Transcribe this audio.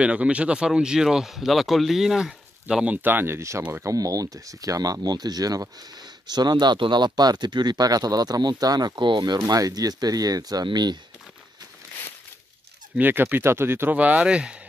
Bene, ho cominciato a fare un giro dalla collina, dalla montagna, diciamo, perché è un monte, si chiama Monte Genova. Sono andato dalla parte più riparata dalla tramontana, come ormai di esperienza mi è capitato di trovare.